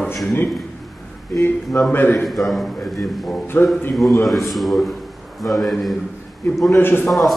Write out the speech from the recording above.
Ученик и намерих там един портрет и го нарисувах на Ленин. И понеже стана.